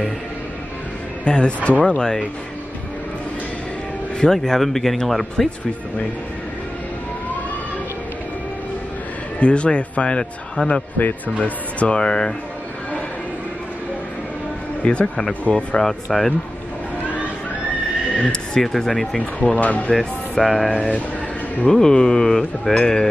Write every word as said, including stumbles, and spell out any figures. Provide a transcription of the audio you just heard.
Man, this store, like, I feel like they haven't been getting a lot of plates recently. Usually I find a ton of plates in this store. These are kind of cool for outside. Let's see if there's anything cool on this side. Ooh, look at this.